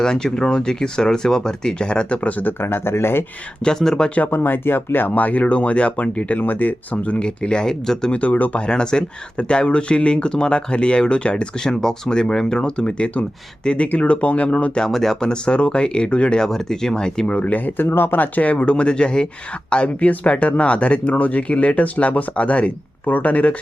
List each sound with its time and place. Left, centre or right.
0.0 s speech: centre; by 3.2 s left
3.6 s speech: centre
4.3 s speech: left; by 8.1 s centre
8.1 s speech: left
8.6 s speech: centre
14.8 s speech: centre
17.3 s speech: left